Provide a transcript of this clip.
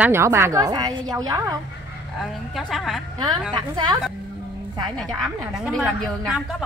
Sáu nhỏ ba gỗ. Xài dầu gió không? Cho sáu hả? Đó, tặng sáu. Xài này cho ấm nè, đặng đi làm vườn nè. Không có.